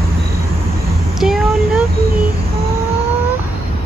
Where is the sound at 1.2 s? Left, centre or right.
Centre.